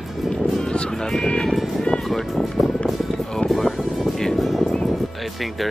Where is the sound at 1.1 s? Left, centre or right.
Centre.